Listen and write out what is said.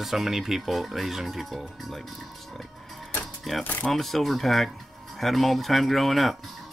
So many people, Asian people, like, it's like, yep, Mama Silverpack, had them all the time growing up.